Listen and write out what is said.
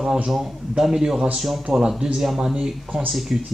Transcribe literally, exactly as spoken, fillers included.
Argent d'amélioration pour la deuxième année consécutive.